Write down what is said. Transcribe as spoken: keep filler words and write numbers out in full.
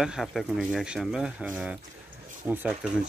Hafta kuniga yakshanba, o'n sakkizinchi.